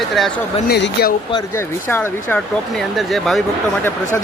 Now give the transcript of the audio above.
રહ્યા છો બંને જગ્યા ઉપર જે વિશાળ વિશાળ ટોપની અંદર જે ભાવિ ભક્તો માટે પ્રસાદી.